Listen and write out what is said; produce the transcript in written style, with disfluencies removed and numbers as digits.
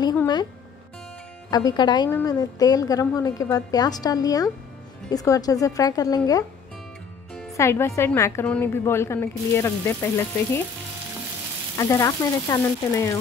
ली हूँ मैं। अभी कढ़ाई में मैंने तेल गर्म होने के बाद प्याज डाल लिया, इसको अच्छे से फ्राई कर लेंगे। Side by side macaroni भी बॉईल करने के लिए रख दे पहले से ही। अगर आप मेरे चैनल पे नए